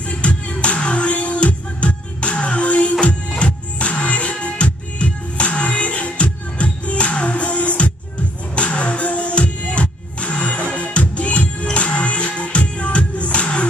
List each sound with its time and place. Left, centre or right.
0.1 s music: left